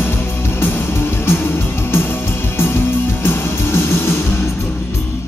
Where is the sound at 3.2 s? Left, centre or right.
Left.